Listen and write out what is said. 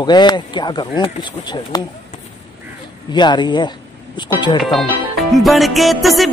हो गए, क्या करूं, किसको छेड़ूं? ये आ रही है, उसको छेड़ता हूँ।